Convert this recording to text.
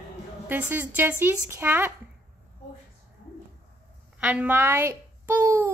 This is Jessie's cat. And my boo.